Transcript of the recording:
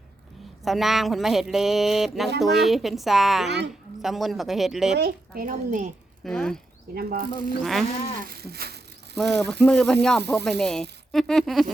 สาวนางเพิ่นมาเฮ็ดเล็บนางตุ้ยเป็นสร้างสาวมุนเพิ่นก็เฮ็ดเล็บ ไปนมนี่ อืม กินน้ำบ่ มา มือเพิ่นย้อมผมไปแม่